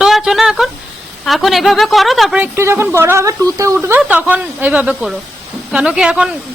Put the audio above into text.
আছো না এখন, এখন এভাবে করো, তারপরে একটু যখন বড় হবে, টুতে উঠবে, তখন এভাবে করো। কেন কি এখন।